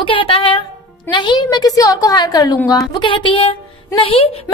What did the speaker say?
वो कहता है, नहीं, मैं किसी और को हायर कर लूंगा। वो कहती है, नहीं।